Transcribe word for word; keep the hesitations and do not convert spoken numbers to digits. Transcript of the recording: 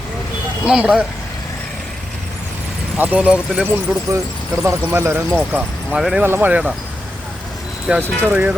നമ്മുടെ അധോലോകത്തിൽ മുണ്ടെടുത്ത് കിടന്ന് നടക്കുമ്പോൾ എല്ലാവരും നോക്കാം. മഴയാണെങ്കിൽ നല്ല മഴയാടാ. അത്യാവശ്യം ചെറിയ.